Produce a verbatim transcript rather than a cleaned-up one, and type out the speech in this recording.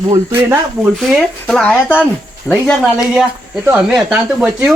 બોલતું એ ના બોલતું એ પેલા આયા તા ને, લઈ જા કે ના લઈ જા, એ તો અમે હતા ને તો બચ્યું.